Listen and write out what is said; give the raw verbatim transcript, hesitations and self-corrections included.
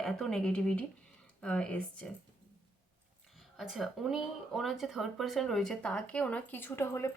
এত নেগেটিভিটি এসছে। আচ্ছা, উনি ওনার যে থার্ড পার্সন রয়েছে, তাকে ওনার কিছুটা হলে।